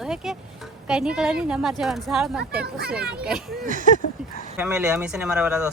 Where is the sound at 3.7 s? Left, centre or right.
Right.